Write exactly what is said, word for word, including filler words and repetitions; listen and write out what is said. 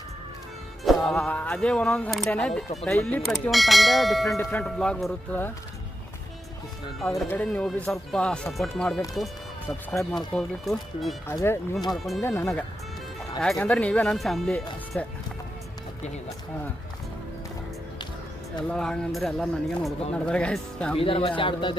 ಆ, ಅದೇ ಒಂದೊಂದು ಸಂಡೇನೆ ಡೈಲಿ ಪ್ರತಿಯೊಂದು Sunday different different blog ಬರುತ್ತೆ. ಅದ್ರ ಕಡೆ ನೀವು ಭೀ ಸ್ವಲ್ಪ ಸಪೋರ್ಟ್ ಮಾಡಬೇಕು, ಸಬ್ಸ್ಕ್ರೈಬ್ ಮಾಡ್ಕೋಬೇಕು. ಅದೇ ನೀವು ಮಾಡ್ಕೊಂಡಿದ್ದೆ ನನಗೆ, ಯಾಕಂದ್ರೆ ನೀವೇ ನನ್ನ ಫ್ಯಾಮ್ಲಿ ಅಷ್ಟೇ. ಮತ್ತೇನಿಲ್ಲ. ಹಾಂ, ಎಲ್ಲ ಹಂಗಂದ್ರೆ ಎಲ್ಲ ನನಗೆ ನೋಡ್ಕೊತ ನಡ್ದಾರೆ ಗೈಸ್. ಬೀದರ್ ಭಾಷೆ ಆಡ್ತಾ.